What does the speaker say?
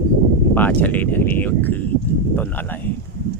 ป่าชายเลนแห่งนี้ก็คือต้นอะไร